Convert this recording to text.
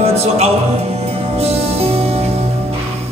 So aus.